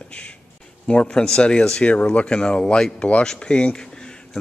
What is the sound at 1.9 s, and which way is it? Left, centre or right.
Speech, left.